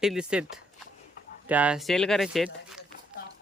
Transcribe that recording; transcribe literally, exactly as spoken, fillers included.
दिसतेत त्या सेल करायचे आहेत.